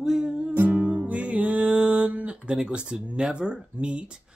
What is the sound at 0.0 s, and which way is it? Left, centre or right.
Music, centre.